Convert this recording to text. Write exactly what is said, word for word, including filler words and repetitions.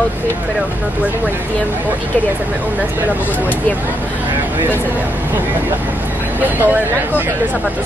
Outfit, pero no tuve como el tiempo y quería hacerme ondas, pero tampoco tuve el tiempo. Entonces, vean, todo de blanco y los zapatos.